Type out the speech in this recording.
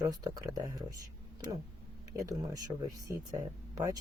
Просто краде гроші. Ну, я думаю, що ви всі це бачите.